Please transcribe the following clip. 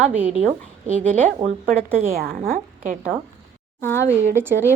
Video ഇതിൽ ഉൾപ്പെടുത്തുകയാണ് കേട്ടോ. ആ വീട് ചെറിയ.